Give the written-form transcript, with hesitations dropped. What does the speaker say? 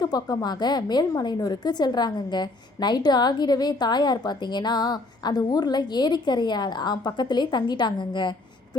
பக்கமாக மேல்மலையனூருக்கு செல்கிறாங்கங்க. நைட்டு ஆகிடவே தாயார் பார்த்தீங்கன்னா அந்த ஊரில் ஏரிக்கரையை பக்கத்துலேயே தங்கிட்டாங்கங்க.